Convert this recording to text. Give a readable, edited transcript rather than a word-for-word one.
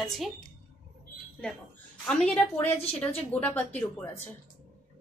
আছি। দেখো, আমি যেটা পরে আছি সেটা হচ্ছে গোটাপাত্তির উপর আছে।